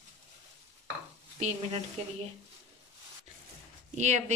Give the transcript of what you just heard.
3 minute के लिए। ये अब।